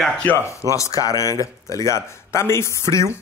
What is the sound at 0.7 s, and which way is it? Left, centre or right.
Speech, left.